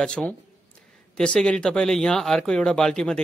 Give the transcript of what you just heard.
छौँ। त्यसै गरी तपाईले यहाँ अर्को एउटा बाल्टीमा।